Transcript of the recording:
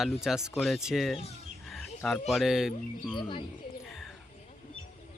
আলু চাষ করেছে, তারপরে।